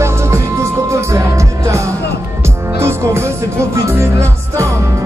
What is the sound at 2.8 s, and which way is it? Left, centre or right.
Music, right.